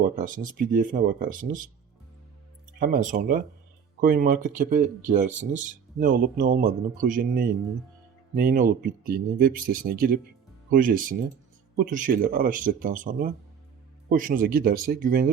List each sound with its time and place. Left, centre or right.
0.2 s speech: right
2.7 s speech: right